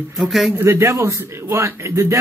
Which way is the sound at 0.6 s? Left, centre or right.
Right.